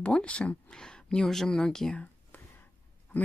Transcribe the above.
Больше. Мне уже многие.